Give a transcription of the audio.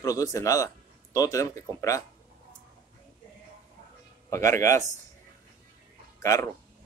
Produce nada, todo tenemos que comprar. Pagar gas, carro.